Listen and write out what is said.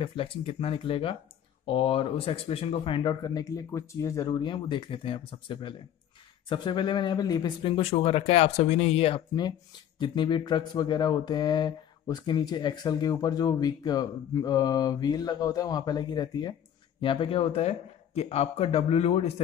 Deflection कितना निकलेगा और उस एक्सप्रेशन को फाइंड आउट करने के लिए कुछ चीज़ें ज़रूरी हैं, वो देख लेते हैं। यहाँ पे सबसे पहले मैंने यहाँ पे लीफ स्प्रिंग को शो कर रखा है। आप सभी ने ये अपने जितने भी ट्रक्स वगैरह होते हैं उसके नीचे एक्सल के ऊपर जो व्हील लगा होता है वहाँ पे लगी रहती है। यहाँ पे क्या होता है कि आपका डब्ल्यू लोड इस